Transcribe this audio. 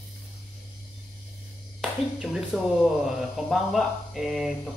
はい、ជំរាបសួរこんばんは。